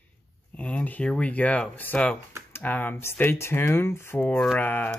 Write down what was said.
And here we go. So stay tuned for